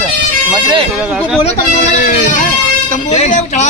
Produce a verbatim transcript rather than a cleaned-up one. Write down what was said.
बोलो।